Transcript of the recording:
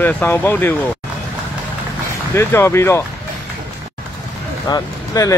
တဲ့ ဆောင်ပုဒ်တွေကို ကြွေးကြော်ပြီးတော့ လှည့်လည်